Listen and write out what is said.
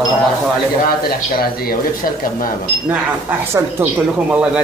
تبارك الله عليكم. الإجراءات الاحترازية ولبس الكمامة. نعم، أحسنتم كلكم، الله يبارك.